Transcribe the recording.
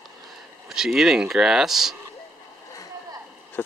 What you eating, grass? Is that